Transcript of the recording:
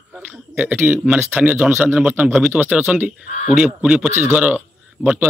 ଏଠି ମାନେ ସ୍ଥାନୀୟ ଜନସାଧାରଣ ବର୍ତ୍ତମାନ ଭୟଭୀତ ଅବସ୍ଥାରେ ଅଛନ୍ତି। 20-25 ଘର ବର୍ତ୍ତମାନ।